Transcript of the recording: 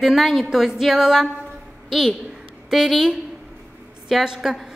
Дына не то сделала. И 3. Стяжка.